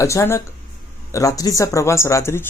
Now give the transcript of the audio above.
अचानक रात्रीचा प्रवास, रात्रीची.